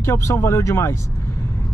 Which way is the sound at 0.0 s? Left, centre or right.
Left.